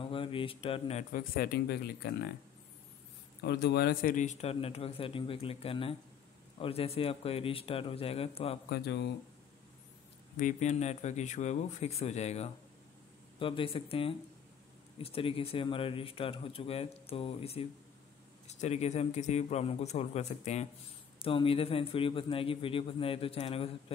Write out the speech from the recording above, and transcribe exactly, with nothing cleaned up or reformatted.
होगा, restart network setting पे click करना है और दोबारा से restart network setting पे क्लिक करना है। और जैसे ही आपका रीस्टार्ट हो जाएगा तो आपका जो V P N network issue है वो फिक्स हो जाएगा। तो आप देख सकते हैं इस तरीके से हमारा रीस्टार्ट हो चुका है। तो इसी इस तरीके से हम किसी भी प्रॉब्लम को सॉल्व कर सकते हैं। तो उम्मीद है फ्रेंड्स वीडियो पसंद आएगी। वीडियो पसंद आए तो चैनल को सब्सक्राइब।